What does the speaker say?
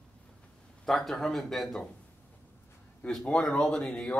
Dr. Herman Bendul. He was born in Albany, New York.